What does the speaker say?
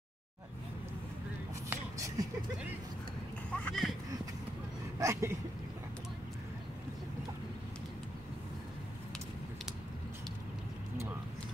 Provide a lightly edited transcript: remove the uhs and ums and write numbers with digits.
Hey.